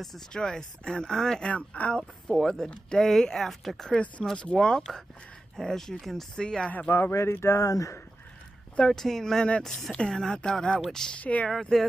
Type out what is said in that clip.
This is Joyce, and I am out for the day after Christmas walk. As you can see, I have already done 13 minutes, and I thought I would share this.